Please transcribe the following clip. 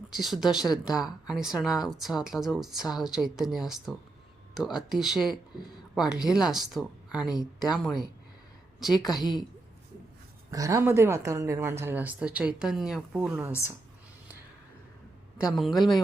सुद्धा श्रद्धा आणि सणा उत्सवातला जो उत्साह, चैतन्य असतो तो अतिशय वाढलेला असतो आणि त्यामुळे जे काही घरामध्ये वातावरण निर्माण झालेलं असतं चैतन्यपूर्ण असं, त्या मंगलमय.